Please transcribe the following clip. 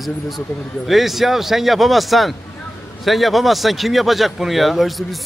Bile sokamadık ya. Reis ya sen yapamazsan. Sen yapamazsan kim yapacak bunu ya? Vallahi işte biz.